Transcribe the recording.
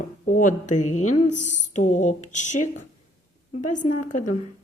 Один стовпчик без накиду.